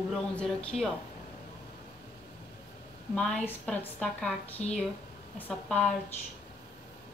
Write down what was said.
Bronzer aqui, ó. Mais pra destacar aqui, ó, essa parte.